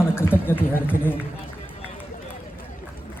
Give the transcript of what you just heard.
ನಾನು ಕೃತಜ್ಞತೆ ಹೇಳ್ತೀನಿ.